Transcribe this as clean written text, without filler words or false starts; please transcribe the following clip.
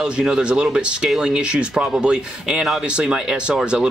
You know, there's a little bit scaling issues probably, and obviously my SR is a little